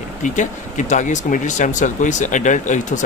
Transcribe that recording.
ठीक है, कि ताकि इस committed stem cell को इस एडल्ट।